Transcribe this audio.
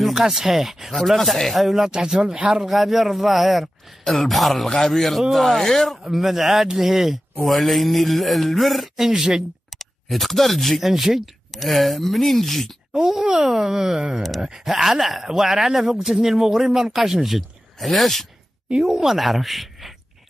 نبقى صحيح. ولا طحت في البحر الغابر الظاهر. البحر الغابر الظاهر. من عاد لهيه. وليني البر. نجي. تقدر تجي. نجي. منين تجي؟ على واعر على فوقتني المغرب ما نبقاش نجي. علاش؟ يوم ما نعرفش.